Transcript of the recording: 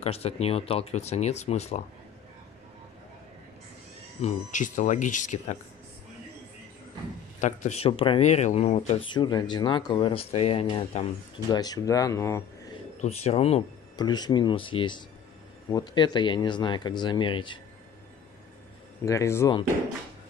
Кажется, от нее отталкиваться нет смысла. Ну, чисто логически так. Так-то все проверил, но вот отсюда одинаковое расстояние, там туда-сюда, но тут все равно плюс-минус есть. Вот это я не знаю, как замерить. Горизонт.